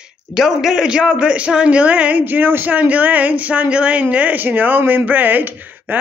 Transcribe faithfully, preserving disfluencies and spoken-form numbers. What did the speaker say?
Don't get a job at Sandy Lane. Do you know Sandy Lane? Sandy Lane Nursing Home in Brid.